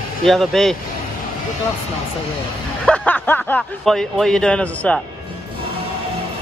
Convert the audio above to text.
You have a B. Your gloves smell so weird. What are you doing as a set?